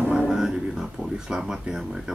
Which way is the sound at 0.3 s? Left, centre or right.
Centre.